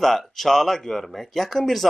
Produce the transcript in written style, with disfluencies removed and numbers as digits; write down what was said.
Çağla görmek yakın bir